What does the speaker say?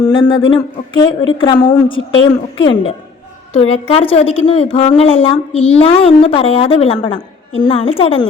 ഉണ്ണുന്നതിനും ഒക്കെ ഒരു ക്രമവും ചിട്ടയും ഒക്കെയുണ്ട്. തുഴക്കാർ ചോദിക്കുന്ന വിഭവങ്ങളെല്ലാം ഇല്ല എന്ന് പറയാതെ വിളമ്പണം എന്നാണ് ചടങ്ങ്.